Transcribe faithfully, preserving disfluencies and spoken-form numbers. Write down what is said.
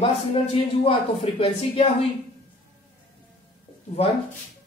बार signal change हुआ तो frequency क्या हुई, वन।